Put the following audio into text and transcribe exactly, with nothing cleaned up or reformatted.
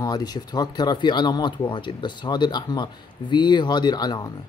هذه شفت هاك، ترى في علامات واجد، بس هذه الأحمر في هذه العلامة.